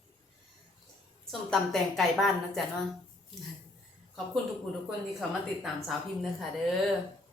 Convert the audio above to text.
ส้มตำแตงไก่บ้านนะจ๊ะเนาะ ขอบคุณทุกผู้ทุกคนที่เข้ามาติดตามสาวพิมพ์นะคะเด้อ